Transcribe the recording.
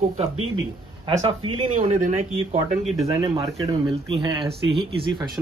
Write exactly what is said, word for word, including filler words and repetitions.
को कभी भी ऐसा फील ही नहीं होने देना है कि ये कॉटन की डिजाइनें मार्केट में मिलती हैं, ऐसी ही किसी फैशन।